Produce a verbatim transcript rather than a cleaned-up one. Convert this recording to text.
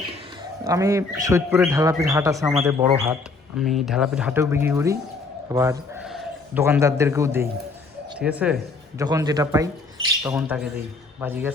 আমি সৈয়দপুরে ঢেলাপির হাট আছে আমাদের বড় হাট, আমি ঢেলাপির হাটেও বিক্রি করি, আবার দোকানদারদেরকেও দেই, ঠিক আছে? যখন যেটা পাই তখন তাকে দেই। বাজিগার।